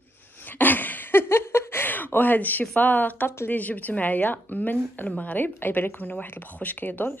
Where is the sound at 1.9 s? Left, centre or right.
Left.